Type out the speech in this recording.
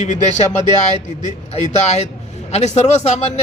विदेशामध्ये आहेत, इथं आहेत आणि सर्वसामान्य.